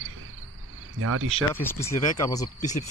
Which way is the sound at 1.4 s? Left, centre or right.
Centre.